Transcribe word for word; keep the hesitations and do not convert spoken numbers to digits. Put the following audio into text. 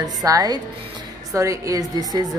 Side. Sorry, is this is.